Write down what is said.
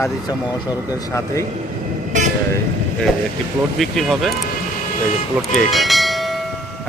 আরিচা মহাসড়কের সাথেই এই একটি প্লট বিক্রি হবে। এই যে প্লটটি এটা।